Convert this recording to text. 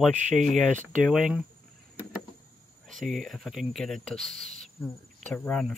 What she is doing. See if I can get it to run.